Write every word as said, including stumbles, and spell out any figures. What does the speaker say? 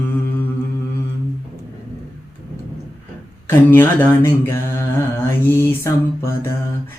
కన్యాదానంగా ఈ సంపద.